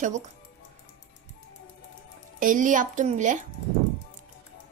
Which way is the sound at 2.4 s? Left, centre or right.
Right.